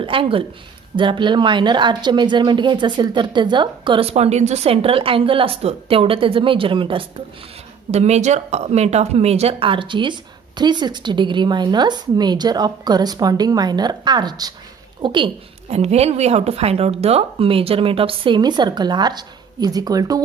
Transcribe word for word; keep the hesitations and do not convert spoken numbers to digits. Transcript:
Angle. जर आपल्याला minor आर्चचं measurement घ्यायचं असेल तर त्याचं करस्पॉन्डिंग जो सेंट्रल अँगल असतो तेवढं त्याचं मेजरमेंट असतं. The measurement of major arch is three sixty degree minus measure of corresponding minor arch. Okay, and when we have to find out the measurement of semicircle arch is equal to.